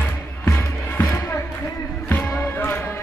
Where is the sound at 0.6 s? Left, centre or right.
Left.